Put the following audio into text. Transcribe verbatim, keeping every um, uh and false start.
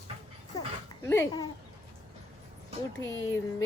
નહીં ઉઠી.